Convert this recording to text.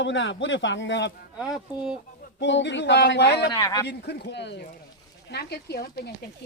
นะไม่ได้ฟังนะครับ เออปลูก ปลูกนี่คือวางไว้แล้วดินขึ้นคุ น้ำเขียวๆมันเป็นอย่างจัง